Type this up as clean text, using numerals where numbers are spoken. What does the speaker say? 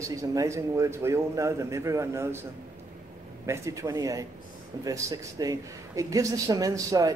These amazing words, we all know them, everyone knows them. Matthew 28 and verse 16. It gives us some insight.